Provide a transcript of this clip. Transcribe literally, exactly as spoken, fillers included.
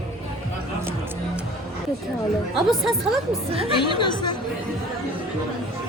Zekalı. Abla, sen salak mısın? Elini göster.